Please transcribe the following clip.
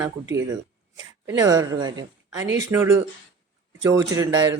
ആ കുട്ടി ചെയ്തത്. പിന്നെ വേറൊരു കാര്യം, അനീഷിനോട് ചോദിച്ചിട്ടുണ്ടായിരുന്നു.